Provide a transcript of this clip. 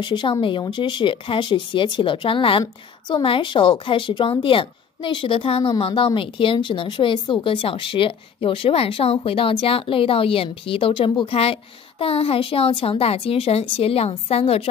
时尚美容知识，开始写起了专栏，做买手，开时装店。那时的他呢，忙到每天只能睡4、5个小时，有时晚上回到家累到眼皮都睁不开，但还是要强打精神写2、3个专。